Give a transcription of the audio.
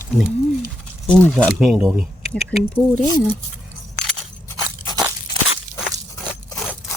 นี่ อุ้ย งามแฮงดอกนี่ อยากขึ้นภูเด้เนาะ